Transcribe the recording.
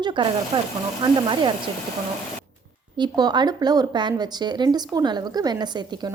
கொஞ்சம் கரகரப்பாக இருக்கணும், அந்த மாதிரி அரைச்சி எடுத்துக்கணும். இப்போது அடுப்பில் ஒரு பேன் வச்சு 2 ஸ்பூன் அளவுக்கு வெண்ணெய் சேர்த்திக்கணும்.